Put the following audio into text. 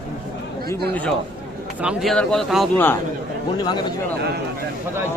তুই বলনিস সামঠি হাজার কথা তাও না বন্নি ভাঙে বেশি না।